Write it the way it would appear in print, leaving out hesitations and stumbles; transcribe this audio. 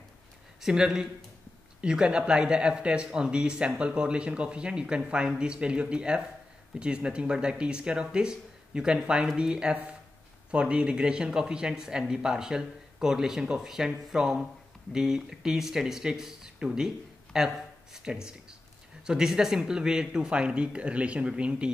Similarly, you can apply the F test on the sample correlation coefficient. You can find this value of the F, which is nothing but the T square of this. You can find the F for the regression coefficients and the partial correlation coefficient from the T statistics to the F statistics. So this is the simple way to find the relation between T